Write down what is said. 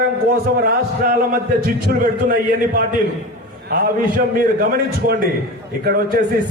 కోసం రాష్ట్రాల మధ్య చిచ్చులు పెడుతున్న ఇవన్నీ పార్టీలు, ఆ విషయం మీరు గమనించుకోండి. ఇక్కడ వచ్చేసి.